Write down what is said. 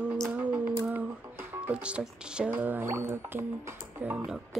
Oh, oh. Let's start the show. I'm looking, I'm looking.